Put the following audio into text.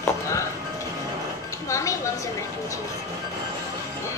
Mommy loves her mac and cheese.